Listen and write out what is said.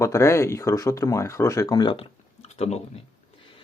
Батарея і хорошо тримає, хороший акумулятор встановлений.